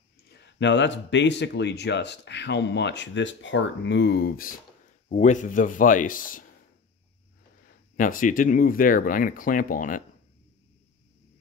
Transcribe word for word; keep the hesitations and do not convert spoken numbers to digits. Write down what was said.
Now that's basically just how much this part moves with the vise. Now see, it didn't move there, but I'm gonna clamp on it.